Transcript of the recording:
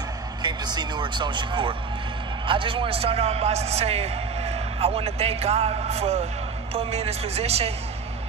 Came to see Newark's own Shakur. I just want to start off by saying I want to thank God for putting me in this position.